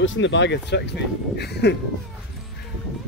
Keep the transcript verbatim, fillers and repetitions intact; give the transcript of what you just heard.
What's in the bag of tricks, mate?